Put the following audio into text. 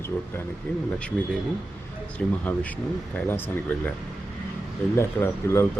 చూడటానికి లక్ష్మీదేవి, శ్రీ మహావిష్ణువు కైలాసానికి వెళ్ళారు. వెళ్ళి అక్కడ పిల్లలతో.